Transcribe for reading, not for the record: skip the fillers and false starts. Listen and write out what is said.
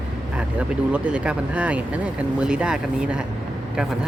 เดี๋ยวเราไปดูรถได้เลย 9,500เนี่ยอันนี้คันเมอริด้าคันนี้นะฮะ9,500